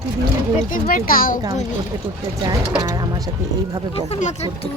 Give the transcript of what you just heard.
প্রতিদিন গরু গুনতে গুনতে কাউন্ট করতে করতে যায় আর আমার সাথে এইভাবে বক বক করতে।